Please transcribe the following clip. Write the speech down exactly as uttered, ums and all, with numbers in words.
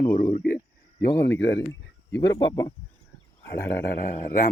ஒருவருக்கு யோகாவில் நிற்கிறாரு. இவரை பார்ப்போம். அடாடாடாடா, ரேம்.